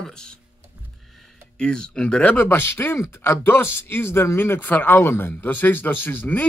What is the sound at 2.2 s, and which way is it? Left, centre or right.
Speech, left.